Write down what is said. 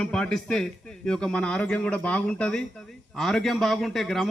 పాటిస్తే ఈ యొక్క మన ఆరోగ్యం కూడా బాగుంటుంది. ఆరోగ్యం బాగుంటే గ్రామం.